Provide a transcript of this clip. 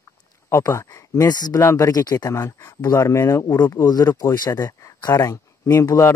Opa, men siz bilan birga ketaman. Bular meni urib o'ldirib qo'yishadi. Qarang, men bular.